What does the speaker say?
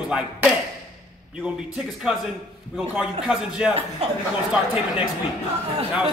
Was like, bet, you're gonna be Tigger's cousin. We're gonna call you Cousin Jeff. We're gonna start taping next week. And I was